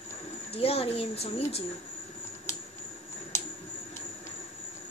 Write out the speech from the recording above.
The audience on YouTube.